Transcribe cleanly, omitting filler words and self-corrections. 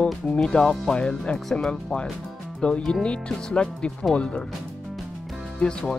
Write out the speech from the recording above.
META file, XML file. So you need to select the folder, this one.